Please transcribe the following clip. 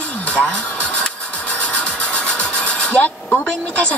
입니다. 약 500m.